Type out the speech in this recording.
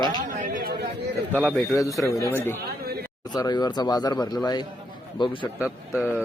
तर चला, भेटूया दुसऱ्या व्हिडिओमध्ये. रविवारचा बाजार भरलेला आहे, बघू शकतात.